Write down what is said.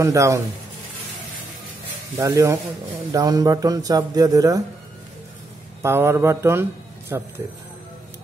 Down, down button চাপ দিয়ে ধরে পাওয়ার বাটন চাপতে।